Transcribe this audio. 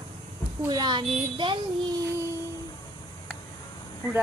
Purani Delhi.